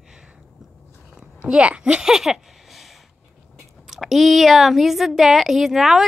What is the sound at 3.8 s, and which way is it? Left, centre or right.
A woman's voice, centre.